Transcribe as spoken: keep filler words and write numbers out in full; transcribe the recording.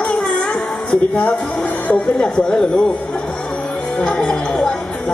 ไงคะ สวัสดีครับโตขึ้นอยากสวยแล้วเหรอลูก แหม